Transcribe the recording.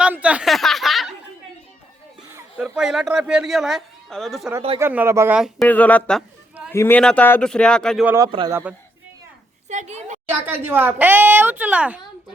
आमचा. तर पहिला ट्राय फेल गेलाय, आता दुसरा ट्राय करणार आहे बघा. मी आता ही मेन, आता दुसऱ्या आकाश दिवाला वापरायचा आपण. आकाश दिवा. ए, उचला.